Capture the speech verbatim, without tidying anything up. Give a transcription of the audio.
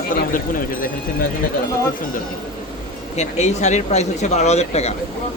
আমাদের পূর্ণিমা শাড়ি দেখেন, হচ্ছে ম্যাজেন্টা কালারটা খুব সুন্দর। দেখেন, এই শাড়ির প্রাইস হচ্ছে বারো হাজার টাকা।